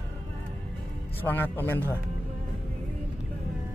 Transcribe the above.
Semangat Om Endra.